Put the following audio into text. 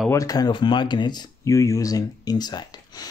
What kind of magnets you're using inside.